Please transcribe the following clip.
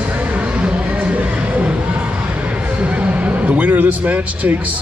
The winner of this match takes